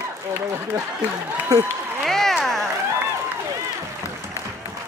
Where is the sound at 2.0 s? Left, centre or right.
Centre.